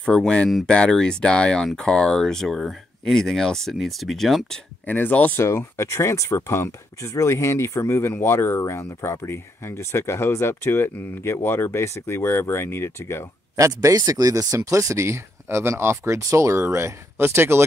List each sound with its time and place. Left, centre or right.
0.0 s speech: centre
4.8 s speech: left
5.4 s speech: left
13.6 s speech: right